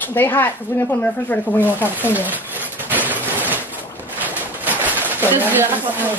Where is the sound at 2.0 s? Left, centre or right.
Right.